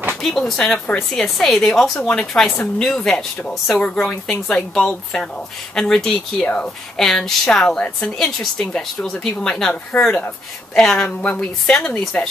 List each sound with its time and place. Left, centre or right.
0.1 s a woman's voice: centre
2.0 s a woman's voice: centre